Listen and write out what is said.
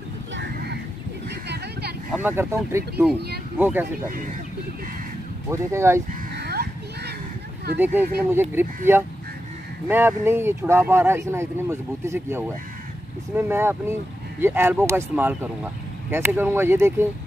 अब मैं करता हूँ ट्रिक 2, वो कैसे करनी है वो देखें गाइस। ये देखें, इसने मुझे ग्रिप किया, मैं अब नहीं ये छुड़ा पा रहा, इसने इतनी मजबूती से किया हुआ है। इसमें मैं अपनी ये एल्बो का इस्तेमाल करूँगा। कैसे करूँगा ये देखें।